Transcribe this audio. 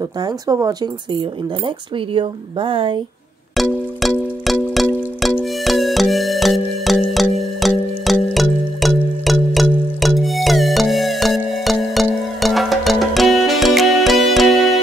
So thanks for watching. See you in the next video. Bye.